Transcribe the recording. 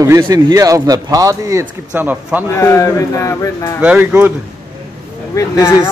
Wir sind hier auf einer Party, jetzt gibt es auch noch Pfannkuchen. Very good. This is